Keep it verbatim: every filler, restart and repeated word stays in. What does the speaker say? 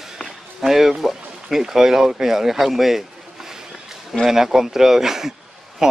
ហើយងាកក្រោយរហូតឃើញហៅមេមែនណាគ្រប់ត្រូវ។